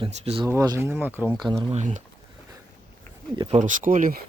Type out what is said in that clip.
Принципі, зауважень нема, кромка нормальна. Є пару сколів.